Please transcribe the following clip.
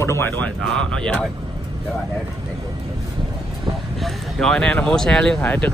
Đúng rồi, đó, nó vậy đó. Rồi anh em là mua xe liên hệ trực.